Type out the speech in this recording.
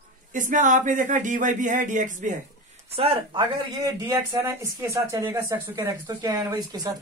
इसमें आपने देखा dy भी है, dx भी है। सर अगर ये dx है ना, इसके साथ चलेगा sec square x, तो tan y इसके साथ।